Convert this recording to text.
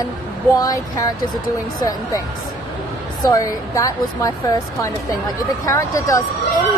Why characters are doing certain things. So that was my first kind of thing. Like, if a character does